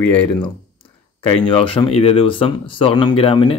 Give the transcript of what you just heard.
കഴിഞ്ഞ വർഷം ഇതേ ദിവസം സ്വർണം ഗ്രാമിന്